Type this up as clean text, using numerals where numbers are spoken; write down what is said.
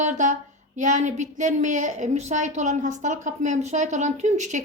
Yani bitlenmeye müsait olan, hastalık kapmaya müsait olan tüm çiçek.